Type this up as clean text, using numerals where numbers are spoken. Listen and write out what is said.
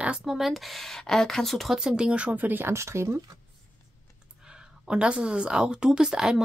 Ersten Moment, kannst du trotzdem Dinge schon für dich anstreben. Und das ist es auch. Du bist ein